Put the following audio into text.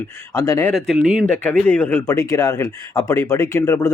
அந்த நேரத்தில் நீண்ட கவிதை இவர்கள் படிக்கிறார்கள். அப்படி படிக்கின்ற பொழுது